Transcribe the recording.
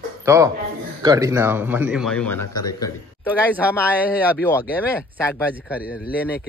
तो कड़ी ना मनी माई मना करे कड़ी। तो गाइस हम आए हैं अभी ओगे में साग भाजी खरीद लेने के।